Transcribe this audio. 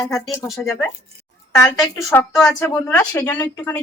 এক হাত দিয়ে ঘষা যাবে। তালটা একটু শক্ত আছে বন্ধুরা, সেই জন্য একটুখানি।